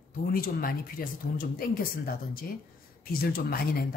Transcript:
돈이 좀 많이 필요해서 돈을 좀 땡겨 쓴다든지 빚을 좀 많이 낸다.